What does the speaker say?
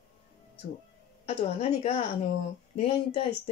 そう。あとは何か、恋愛に対して。